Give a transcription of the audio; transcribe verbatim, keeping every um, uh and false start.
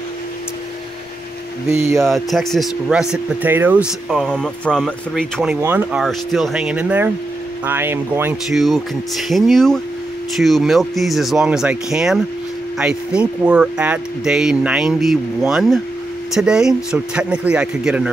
The uh, Texas russet potatoes um, from three twenty-one are still hanging in there. I am going to continue to milk these as long as I can. I think we're at day ninety-one today, so technically I could get an